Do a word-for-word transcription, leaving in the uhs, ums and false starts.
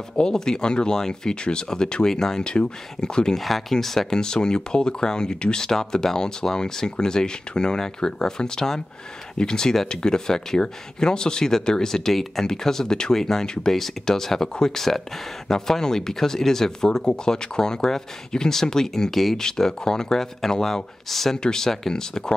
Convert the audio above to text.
All of the underlying features of the two eight nine two, including hacking seconds, so when you pull the crown, you do stop the balance, allowing synchronization to a known accurate reference time. You can see that to good effect here. You can also see that there is a date, and because of the two eight nine two base, it does have a quick set. Now finally, because it is a vertical clutch chronograph, you can simply engage the chronograph and allow center seconds, the